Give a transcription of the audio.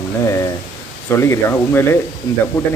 சொல்லியிருக்காங்க. உண்மையிலே இந்த கூட்டணி.